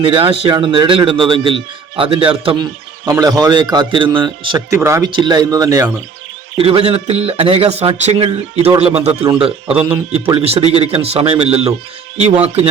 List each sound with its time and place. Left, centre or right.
0.0 s a man's voice: right